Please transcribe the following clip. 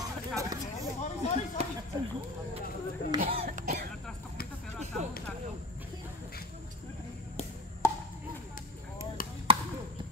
Walang trash talk dito pero asawa sa akin.